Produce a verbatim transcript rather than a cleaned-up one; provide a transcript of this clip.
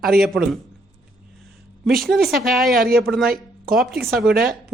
അറിയപ്പെടുന്നു. മിഷണറി സഭയായി അറിയപ്പെടുന്ന കോപ്റ്റിക് സഭയുടെ.